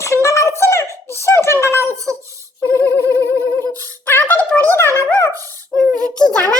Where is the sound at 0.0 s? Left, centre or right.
Left.